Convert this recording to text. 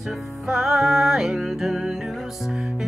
To find a noose.